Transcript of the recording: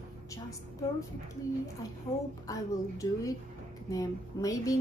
Just perfectly. I hope I will do it. Maybe.